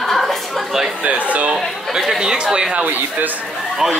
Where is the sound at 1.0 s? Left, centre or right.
Right.